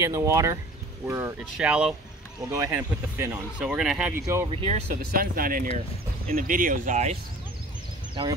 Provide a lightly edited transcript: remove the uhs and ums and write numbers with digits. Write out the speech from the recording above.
Get in the water where it's shallow, we'll go ahead and put the fin on. So we're gonna have you go over here so the sun's not in the video's eyes. Now we're gonna